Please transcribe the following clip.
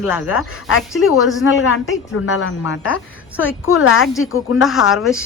లాగా. యాక్చువల్లీ ఒరిజినల్గా అంటే ఇట్లా ఉండాలన్నమాట. సో ఎక్కువ ల్యాగ్ చేయకోకుండా హార్వెస్ట్.